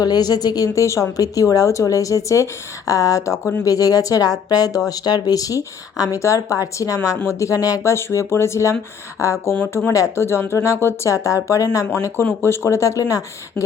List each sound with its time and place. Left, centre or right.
0.0 s speech: left
0.9 s speech: left
7.9 s speech: left
10.5 s speech: left
11.1 s speech: left
12.1 s speech: left
12.6 s speech: left